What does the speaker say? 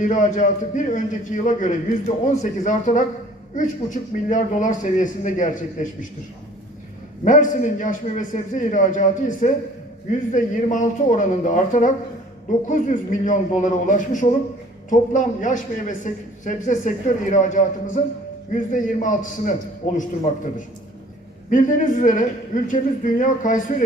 İhracatı bir önceki yıla göre %18 artarak 3,5 milyar dolar seviyesinde gerçekleşmiştir. Mersin'in yaş meyve sebze ihracatı ise %26 oranında artarak 900 milyon dolara ulaşmış olup toplam yaş meyve sebze sektör ihracatımızın %26'sını oluşturmaktadır. Bildiğiniz üzere ülkemiz dünya kayısı.